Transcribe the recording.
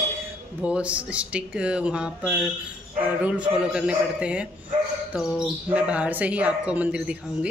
बहुत स्ट्रिक्ट वहाँ पर रूल फॉलो करने पड़ते हैं। तो मैं बाहर से ही आपको मंदिर दिखाऊंगी।